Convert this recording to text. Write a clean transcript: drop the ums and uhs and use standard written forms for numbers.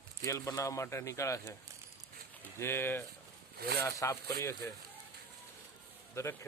તેલ બનાવવા માટે નીકળ્યા છે, જેને આ સાફ કરીએ છીએ. દરેક.